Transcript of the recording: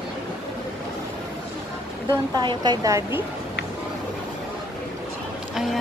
Doon tayo kay Daddy. Ayan.